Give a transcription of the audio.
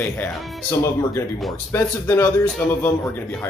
Have. Some of them are going to be more expensive than others. Some of them are going to be higher.